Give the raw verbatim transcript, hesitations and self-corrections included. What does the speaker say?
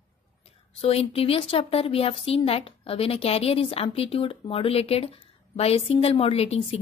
So in previous chapter we have seen that uh, when a carrier is amplitude modulated by a single modulating signal.